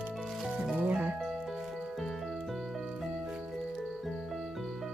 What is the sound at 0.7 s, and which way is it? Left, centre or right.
Music, right.